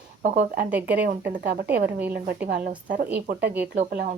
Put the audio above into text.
ఒక్కొక్క దగ్గరే ఉంటుంది కాబట్టి ఎవరి వీలుని బట్టి వాళ్ళు వస్తారు. ఈ పుట్ట గేట్ లోపల.